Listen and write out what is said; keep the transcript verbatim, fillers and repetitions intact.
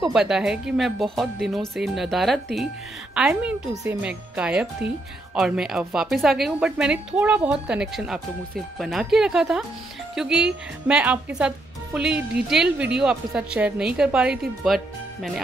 को पता है कि मैं बहुत दिनों से नदारद थी, I mean to से मैं गायब थी और मैं अब वापस आ गई हूँ। बट मैंने थोड़ा बहुत कनेक्शन आप लोगों से बना के रखा था क्योंकि मैं आपके साथ fully detail video आपके साथ शेयर नहीं कर पा रही थी, बट मैंने।